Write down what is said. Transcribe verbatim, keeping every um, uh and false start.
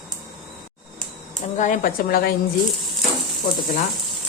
வெங்காயம், பச்சை மிளகாய், இஞ்சி போட்டுக்கலாம்.